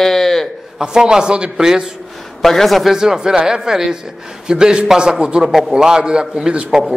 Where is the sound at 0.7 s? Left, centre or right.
Centre.